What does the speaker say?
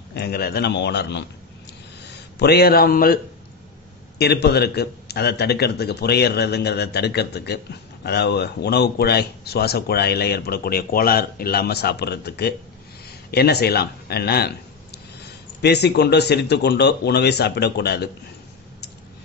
ங்கிறத நம்ம உணரணும். புறையேறாமல் இருப்பதற்கு, அதை தடுக்கிறதுக்கு, புறையேறுறதுங்கிறத தடுக்கிறதுக்கு, அதாவது உணவு குழாய் சுவாச குழாயில் ஏற்படக்கூடிய கோளாறு இல்லாமல் சாப்பிட்றதுக்கு என்ன செய்யலாம்? என்ன, பேசிக்கொண்டோ சிரித்துக்கொண்டோ உணவை சாப்பிடக்கூடாது.